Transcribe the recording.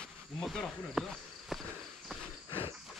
Umaga pun ada.